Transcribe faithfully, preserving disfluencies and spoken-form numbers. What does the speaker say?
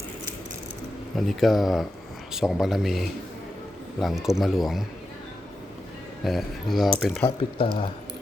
วันนี้ก็ ส่องบารมี หลังกรมหลวง นะแล้วก็เป็นพระปิตา